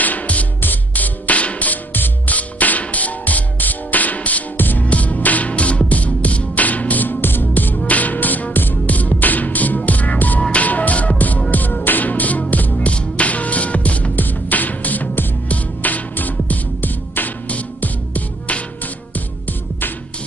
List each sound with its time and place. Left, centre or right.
0.0 s music: left